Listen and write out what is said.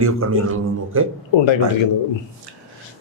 LDF കൺവീനറിൽ നിന്നുമൊക്കെ ഉണ്ടായിക്കൊണ്ടിരിക്കുന്നത്.